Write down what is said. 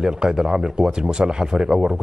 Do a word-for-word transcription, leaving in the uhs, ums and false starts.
للقائد العام للقوات المسلحة الفريق أول.